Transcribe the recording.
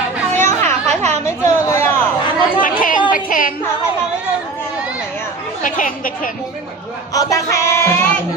ยังหาคาชาไม่เจอเลยอ่ะ ตะแคงตะแคง หาคาชาไม่เจอจริงๆอยู่ตรงไหนอ่ะ ตะแคงตะแคง เอาตะแคง